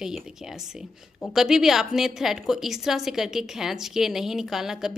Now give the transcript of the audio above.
ये देखिए ऐसे। और कभी भी आपने थ्रेड को इस तरह से करके खींच के नहीं निकालना, कभी।